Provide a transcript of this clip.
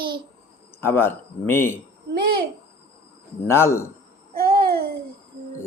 আবার me. Me. নাল।